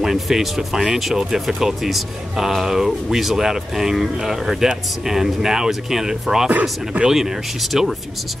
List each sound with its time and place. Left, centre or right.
0.0 s speech: centre
7.2 s speech: centre